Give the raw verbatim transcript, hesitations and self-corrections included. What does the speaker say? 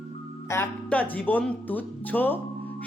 একটা জীবন তুচ্ছ।